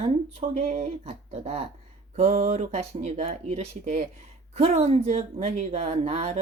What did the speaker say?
초개 같도다. 거룩하신 이가 이르시되 그런즉 너희가 나를